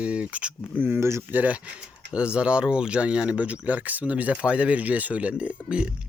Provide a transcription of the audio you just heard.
Küçük böcüklere zararı olacağını, yani böcükler kısmında bize fayda vereceği söylendi. Bir